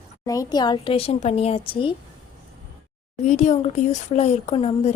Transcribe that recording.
Nightie alteration பண்ணியாச்சு. Video உங்களுக்கு யூஸ்ஃபுல்லாக இருக்கும் நம்புகிறேன்.